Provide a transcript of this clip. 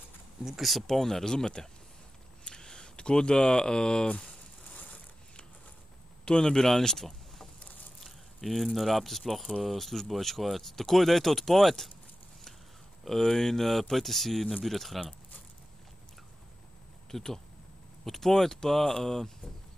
Luke so polne, razumete? Tako da to je nabiralništvo. In ne rabite sploh v službo več hoditi. Takoj dajte odpoved in pojdite si nabirat hrano. To je to. Odpoved pa.